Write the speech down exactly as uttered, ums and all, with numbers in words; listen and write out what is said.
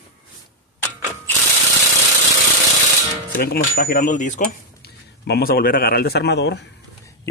¿Se ven cómo se está girando el disco? Vamos a volver a agarrar el desarmador.